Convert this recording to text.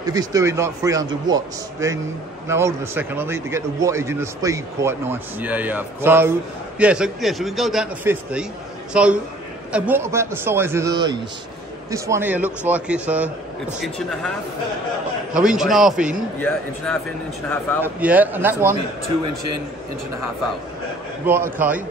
If it's doing like 300 watts, then now hold on a second, I need to get the wattage and the speed quite nice. Yeah, of course. So we can go down to 50. So, and what about the sizes of these? This one here looks like it's a... It's inch and a half. So inch and a half in. Yeah, inch and a half in, inch and a half out. Yeah, and that one? 2 inch in, inch and a half out. Right, okay.